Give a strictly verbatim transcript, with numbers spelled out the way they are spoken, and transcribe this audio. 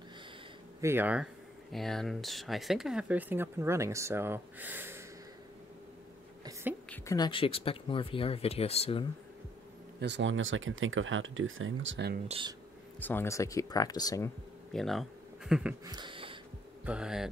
V R, and I think I have everything up and running, so I think you can actually expect more V R videos soon, as long as I can think of how to do things, and as long as I keep practicing, you know. But